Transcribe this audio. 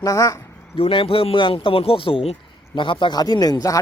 นะฮะอยู่ในอำเภอเมืองตำบลโคกสูงนะครับ สาขาที่ 1 สาขา